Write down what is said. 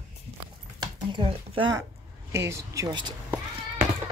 Because that is just